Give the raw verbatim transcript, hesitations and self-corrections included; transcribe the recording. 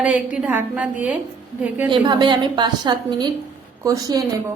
একটি ঢাকনা দিয়ে ঢেকে এভাবে আমি পাঁচ সাত মিনিট কষিয়ে নেব।